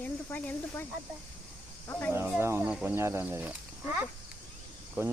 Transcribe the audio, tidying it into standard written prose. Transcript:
அதுதான் இன்னும் கொஞ்ச நேரம் இருந்தது. கொஞ்ச.